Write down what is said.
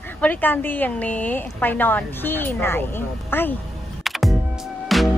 บริการดีอย่างนี้ไปนอนที่ไหน ไป